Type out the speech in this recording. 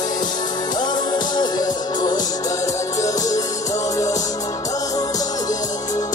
На рукаве твой порядковый номер, на рукаве.